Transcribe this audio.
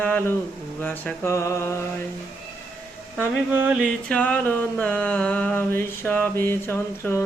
ভালোবাসা কয়। আমি বলি চলো না, এই সবই যন্ত্রণা।